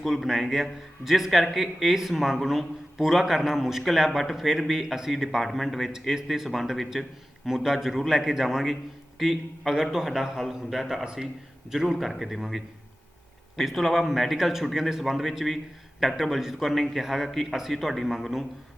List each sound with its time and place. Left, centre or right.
0.0 s a man's voice: centre
5.9 s a man's voice: centre